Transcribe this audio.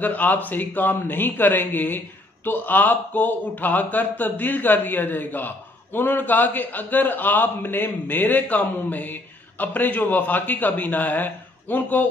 अगर आप सही काम नहीं करेंगे तो आपको उठाकर तब्दील कर दिया जाएगा। उन्होंने कहा कि अगर आपने मेरे कामों में अपने जो वफाकी काबीना है उनको।